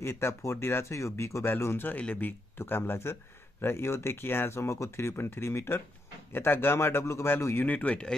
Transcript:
यता 4 दिइरहेको छ, यो बीको भ्यालु हुन्छ, यसले बी त्यो काम लाग्छ। र योदेखि यहाँसम्मको 3.3 मिटर। यता गामा डब्लुको value unit weight.